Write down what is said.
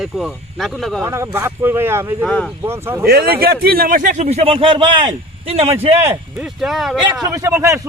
না কোন না। অনেক ভাত কই ভাই, আমি যে বনসন। এদিকে তিন মাসে 120 বন খায়ের ভাই, তিন মাসে 20টা। 120 বন খায়ের।